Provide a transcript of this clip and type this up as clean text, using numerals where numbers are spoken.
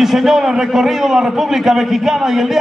Y señores, recorrido la República Mexicana y el día.